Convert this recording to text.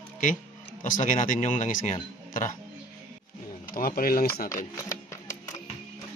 Okay? Tapos lagay natin yung langis ngayon. Tara. Ayan. Ito nga pala yung langis natin.